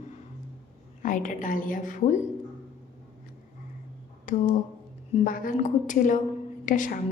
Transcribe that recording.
আর এটা ডালিয়া ফুল। তো বাগান খুঁজছিল, এটা সামনে।